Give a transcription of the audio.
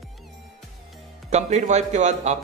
Complete wipe के बाद आप।